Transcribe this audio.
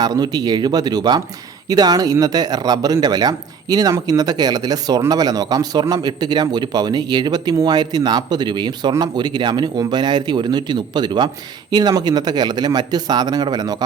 670 രൂപ. ഇതാണ് ഇന്നത്തെ റബ്ബറിന്റെ വില. ഇനി നമുക്ക് ഇന്നത്തെ കേരളത്തിലെ സ്വർണ്ണ വില നോക്കാം. സ്വർണം 8 ഗ്രാം ഒരു പവന് 73,040 രൂപയും സ്വർണം 1 ഗ്രാമിന് 9,130 രൂപ. ഇനി നമുക്ക് ഇന്നത്തെ കേരളത്തിലെ മറ്റ് സാധനങ്ങളുടെ വില നോക്കാം.